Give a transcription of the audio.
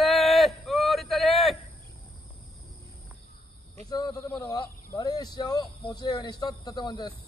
こちらの建物はマレーシアをモチーフにした建物です。